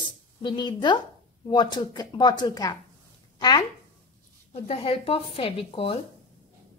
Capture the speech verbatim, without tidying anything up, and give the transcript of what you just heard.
Beneath the bottle, bottle cap, and with the help of Fevicol.